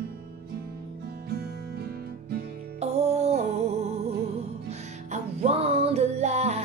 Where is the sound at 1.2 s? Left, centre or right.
Right.